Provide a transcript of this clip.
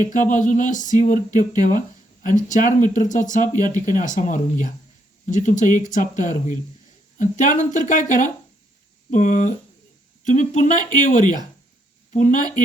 एका बाजूला सीवर टेक ठेवा आणि 4 मीटरचा चाप या ठिकाणी असा मारून घ्या, म्हणजे तुमचा एक चाप तयार होईल. आणि त्यानंतर काय करा, तुम्ही पुन्हा एवर या, पुन्हा.